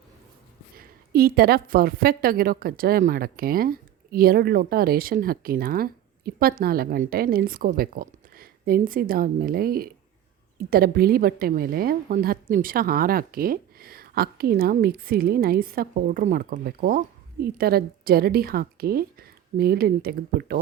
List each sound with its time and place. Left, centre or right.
0.8 s a woman's voice: right